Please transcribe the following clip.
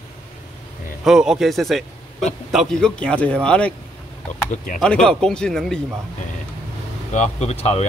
好，OK，谢谢。投机阁行一下嘛，按呢，按呢较有公信能力嘛。对啊，阁欲插落。